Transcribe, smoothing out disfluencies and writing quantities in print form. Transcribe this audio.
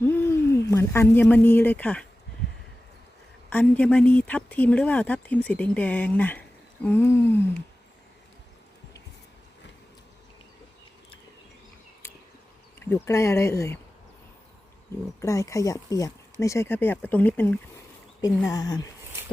เหมือนอัญมณีเลยค่ะ อัญมณีทับทิมหรือเปล่าทับทิมสีแดงๆนะ อยู่ใกล้อะไรเอ่ย อยู่ใกล้ขยะเปียก ไม่ใช่ขยะเปียกตรงนี้เป็น